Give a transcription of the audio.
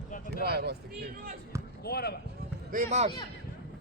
Играй, Ростик, ты. Здорово. Ты, Макс.